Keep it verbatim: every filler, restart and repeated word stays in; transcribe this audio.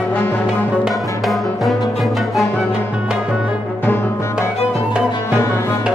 (no speech)